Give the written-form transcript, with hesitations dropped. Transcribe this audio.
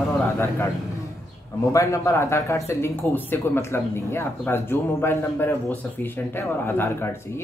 और आधार card, mobile number आधार card से link हो उससे कोई मतलब नहीं है। आपके पास जो मोबाइल नंबर है वो सफिशिएंट है और आधार कार्ड चाहिए।